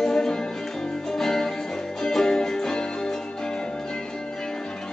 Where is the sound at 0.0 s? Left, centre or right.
Centre.